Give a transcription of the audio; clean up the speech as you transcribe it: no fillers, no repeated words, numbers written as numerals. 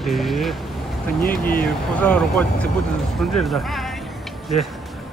དེ། ད་ངེད་ཀྱི་ཕོ་གསར་རོགས་པ་རྫིག་པོ་དེ་ཚོ་འདྲ་རེད་ད། དེ།